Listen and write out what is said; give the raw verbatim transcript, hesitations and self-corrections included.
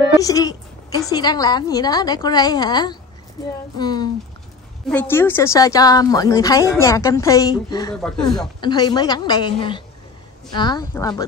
Cái si, cái si đang làm gì đó, decorate hả? Yeah. Ừ. Thì chiếu sơ sơ cho mọi người thấy nhà Kim Thi. Anh Huy mới gắn đèn à. Đó, và bữa.